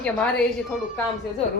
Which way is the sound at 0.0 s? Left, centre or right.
Centre.